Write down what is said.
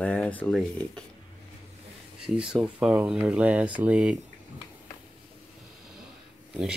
Last leg. She's so far on her last leg. And